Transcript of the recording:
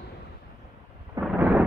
(no speech)